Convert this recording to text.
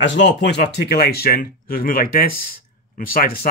Has a lot of points of articulation, so it can move like this, from side to side.